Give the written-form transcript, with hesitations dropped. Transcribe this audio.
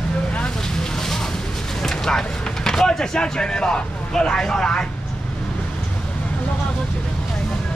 来，阁爱食虾卷的无？阁来吼来。